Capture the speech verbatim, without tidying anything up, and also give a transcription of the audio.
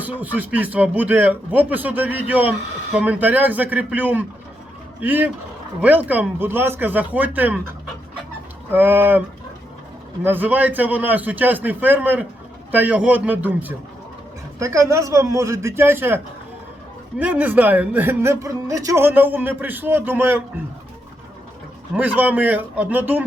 Суспільства буде в опису до відео, в коментарях закріплю. І welcome, будь ласка, заходьте. Е, називається вона "Сучасний фермер та його однодумці". Така назва, може, дитяча. Не, не знаю, не, не, нічого на ум не прийшло. Думаю, ми з вами однодумці.